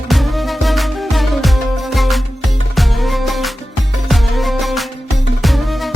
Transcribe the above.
(no speech)